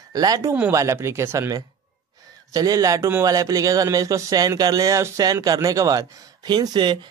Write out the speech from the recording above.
Lightroom mobile application में। चलिए Lightroom mobile application में इसको सेंड कर लें और सेंड करने के बाद फिर से।